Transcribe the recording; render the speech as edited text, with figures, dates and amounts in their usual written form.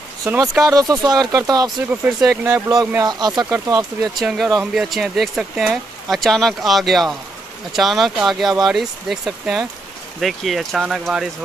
सो नमस्कार दोस्तों, स्वागत करता हूं आप सभी को फिर से एक नए ब्लॉग में। आशा करता हूं आप सभी अच्छे होंगे और हम भी अच्छे हैं। देख सकते हैं अचानक आ गया बारिश, देख सकते हैं। देखिए अचानक बारिश।